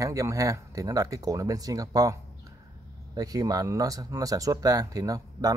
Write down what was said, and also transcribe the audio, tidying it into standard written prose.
Hãng Yamaha thì nó đặt cái cổ này bên Singapore. Đây, khi mà nó sản xuất ra thì nó đánh.